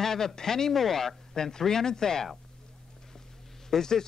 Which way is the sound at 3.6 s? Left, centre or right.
Centre.